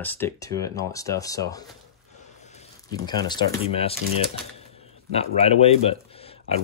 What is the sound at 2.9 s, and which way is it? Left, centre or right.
Speech, centre.